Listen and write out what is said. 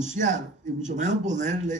Y mucho menos ponerle.